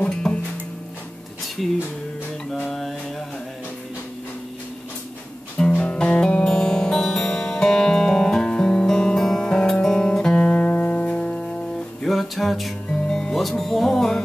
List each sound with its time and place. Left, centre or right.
0.0 s music: centre
2.7 s mantra: centre
5.6 s music: left
10.5 s music: left
12.0 s music: centre